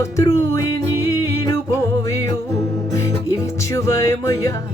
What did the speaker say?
Отруєні любов'ю, і відчуває моя.